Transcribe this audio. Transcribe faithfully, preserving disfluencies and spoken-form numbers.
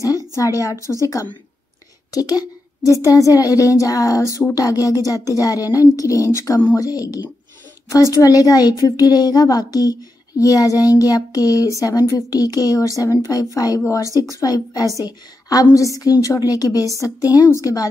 हैं साढ़े आठ सौ से कम, ठीक है। जिस तरह से रेंज सूट आगे आगे जाते जा रहे हैं ना, इनकी रेंज कम हो जाएगी। फर्स्ट वाले का एट फिफ्टी रहेगा, बाकी ये आ जाएंगे आपके सेवन फिफ्टी के और seven five five और सिक्स फाइव ऐसे। आप मुझे स्क्रीनशॉट लेके भेज सकते हैं, उसके बाद।